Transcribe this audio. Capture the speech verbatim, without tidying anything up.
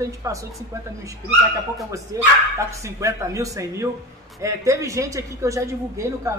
A gente passou de cinquenta mil inscritos, daqui a pouco é você, tá com cinquenta mil, cem mil. É, teve gente aqui que eu já divulguei no canal.